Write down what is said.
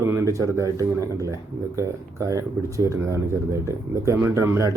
തുടങ്ങുന്നുണ്ട് ചെറുതായിട്ട് ഇങ്ങനെ കണ്ടില്ലേ. ഇതൊക്കെ കായ പിടിച്ച് വരുന്നതാണ് ചെറുതായിട്ട്. ഇതൊക്കെ നമ്മൾ ഡ്രമ്മിലായിട്ട്.